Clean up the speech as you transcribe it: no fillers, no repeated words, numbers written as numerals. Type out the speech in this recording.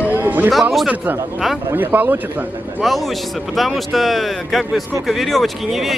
У них получится? А? У них получится? Получится, потому что как бы сколько веревочки не вей,